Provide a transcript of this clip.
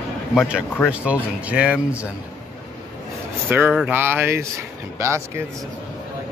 Bunch of crystals and gems and third eyes and baskets.